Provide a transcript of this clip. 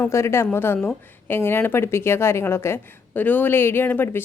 നമുക്കൊരു ഡെമോ തന്നു, എങ്ങനെയാണ് പഠിപ്പിക്കുക കാര്യങ്ങളൊക്കെ. ഒരു ലേഡിയാണ് പഠിപ്പിച്ചത്.